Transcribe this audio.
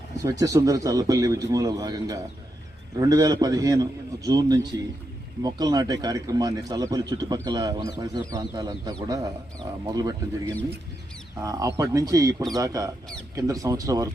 స్వచ్ఛ సుందర చల్లపల్లి ఉద్యమంలో భాగంగా 2015 జూన్ నుంచి మొక్కలు నాటే కార్యక్రమాన్ని చల్లపల్లి చుట్టుపక్కల ఉన్న పరిసర ప్రాంతాలంతా కూడా మొదలుపెట్టడం జరిగింది. అప్పటి నుంచి ఇప్పటిదాకా కిందటి సంవత్సరం వరకు.